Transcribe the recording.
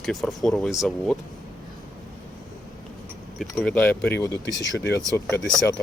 Фарфоровий завод. Відповідає періоду 1950.